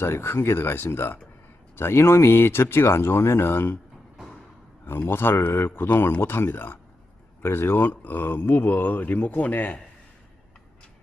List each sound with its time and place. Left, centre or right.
0.0 s speech: left
4.9 s speech: left